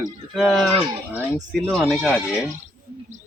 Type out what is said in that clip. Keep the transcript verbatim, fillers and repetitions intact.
এটা ভাঙছিল অনেক আগে।